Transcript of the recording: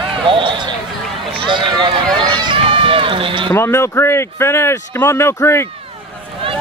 Vault with 71 points. Come on, Mill Creek, finish. Come on, Mill Creek.